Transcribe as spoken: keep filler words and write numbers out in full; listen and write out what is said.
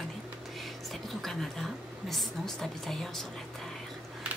Si tu habites au Canada, mais sinon, si tu habites ailleurs sur la Terre.